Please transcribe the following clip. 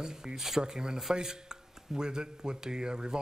He struck him in the face with it, with the revolver.